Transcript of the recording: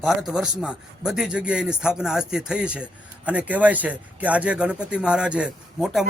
ભારત વર્ષમાં બધી જગ્યાએ એની સ્થાપના આજથી થઈ છે. અને કહેવાય છે કે આજે ગણપતિ મહારાજે મોટા